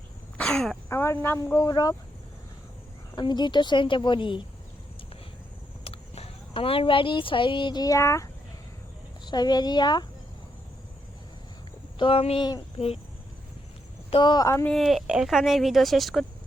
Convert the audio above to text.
আমার নাম গৌরব, আমি দ্বিতীয় শ্রেণীতে পড়ি। আমার বাড়ি সাইবেরিয়া। তো আমি এখানে ভিডিও শেষ।